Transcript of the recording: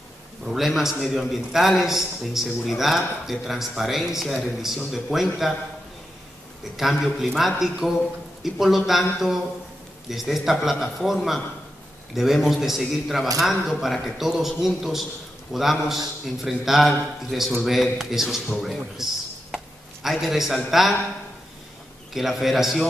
Problemas medioambientales, de inseguridad, de transparencia, de rendición de cuentas, de cambio climático y por lo tanto, desde esta plataforma debemos de seguir trabajando para que todos juntos podamos enfrentar y resolver esos problemas. Hay que resaltar que la Federación